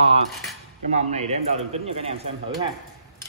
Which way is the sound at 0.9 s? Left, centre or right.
Centre.